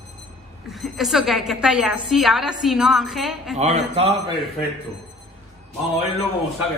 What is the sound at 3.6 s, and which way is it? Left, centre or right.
Speech, right.